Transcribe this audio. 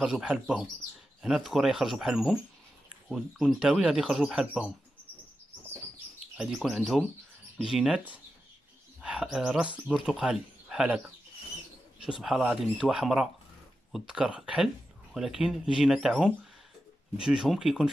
يخرجوا بحال بأهم. هنا الذكورة يخرجوا بحال أمهم، والنتاوي غادي يخرجوا بحال بأهم. غادي يكون عندهم جينات راس برتقالي بحال هكا. شو سبحان الله العظيم، نتوه حمراء والذكر كحل، ولكن الجينات تاعهم بجوجهم كيكون.